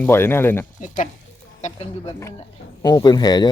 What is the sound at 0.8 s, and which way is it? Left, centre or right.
Speech, left.